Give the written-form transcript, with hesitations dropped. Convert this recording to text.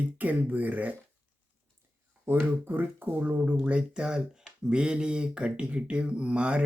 சிக்கல் வேற. ஒரு குறிக்கோளோடு உழைத்தால் வேலையை கட்டிக்கிட்டு.